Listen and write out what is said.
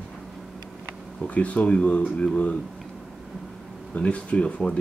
Okay, so we will the next 3 or 4 days.